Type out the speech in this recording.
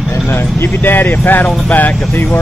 And give your daddy a pat on the back because he worked.